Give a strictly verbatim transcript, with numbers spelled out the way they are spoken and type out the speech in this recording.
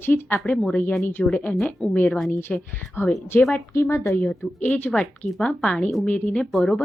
જ આપણે મોરૈયાની જોડે એને ઉમેરવાની છે. હવે જે વાટકીમાં દહીં હતું એ જ વાટકીમાં પાણી ઉમેરીને બરોબર.